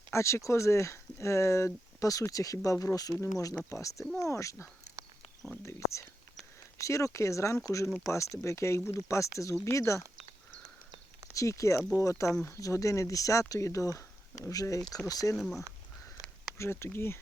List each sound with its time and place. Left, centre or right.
0.1 s speech: left
11.3 s speech: left
15.4 s speech: centre
16.6 s speech: left